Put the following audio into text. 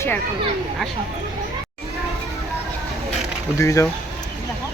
Share করবো, আসুন। ওদিকে যাও।